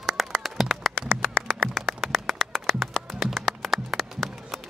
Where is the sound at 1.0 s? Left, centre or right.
Right.